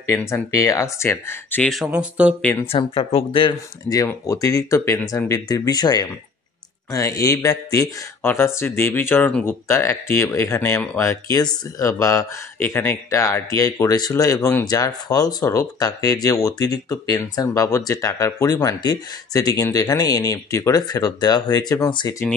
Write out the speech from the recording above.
Pension পেয়ে আসছেন, সেই সমস্ত পেনশন প্রাপকদের যে অতিরিক্ত পেনশন বৃদ্ধির বিষয়ে এই ব্যক্তি অর্থাৎ শ্রী দেবীচরণ গুপ্তা একটি এখানে কেস বা এখানে একটা আরটিআই করেছিল এবং যার ফলস্বরূপ তাকে যে অতিরিক্ত পেনশন বাবদ যে টাকার পরিমাণটি সেটি কিন্তু এখানে এনইএফটি করে ফেরত দেওয়া হয়েছে এবং সেটি নিয়ে।